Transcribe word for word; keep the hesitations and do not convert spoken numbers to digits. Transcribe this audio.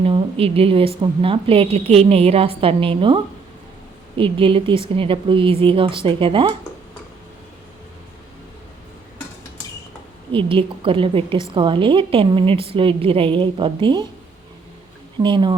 నేను ఇడ్లీలు వేసుకుంటున్నా. ప్లేట్లకి నెయ్యి రాస్తాను నేను. ఇడ్లీలు తీసుకునేటప్పుడు ఈజీగా వస్తాయి కదా. ఇడ్లీ కుక్కర్లో పెట్టేసుకోవాలి. టెన్ మినిట్స్లో ఇడ్లీ రెడీ అయిపోద్ది. నేను.